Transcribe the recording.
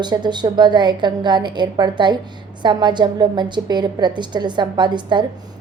భవిష్యత్తు శుభదాయకంగానే ఏర్పడతాయి. సమాజంలో మంచి పేరు ప్రతిష్టలు సంపాదిస్తారు.